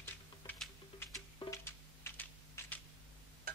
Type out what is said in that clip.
(no speech)